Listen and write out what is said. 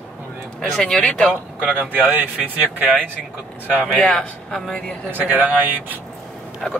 Muy bien. El señorito. Con la cantidad de edificios que hay sin, o sea, a medias. Ya, a medias. Se quedan ahí.